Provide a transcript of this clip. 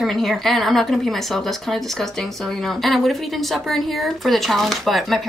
In here, and I'm not gonna pee myself, that's kind of disgusting, so you know. And I would have eaten supper in here for the challenge, but my